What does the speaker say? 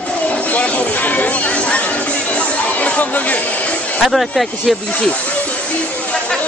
Ai, bara kijk, isi, isi.